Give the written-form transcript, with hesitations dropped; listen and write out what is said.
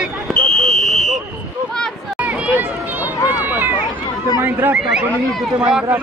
Du-te mai în dreapta, Dominic, du-te mai în dreapta.